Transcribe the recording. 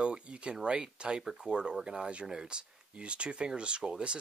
So you can write, type, record, organize your notes. Use two fingers to scroll. This is